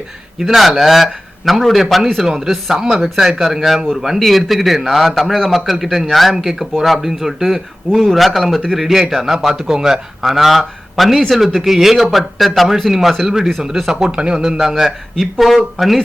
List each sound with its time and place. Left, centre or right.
0.3 s speech: centre
14.1 s speech: right
14.3 s speech: centre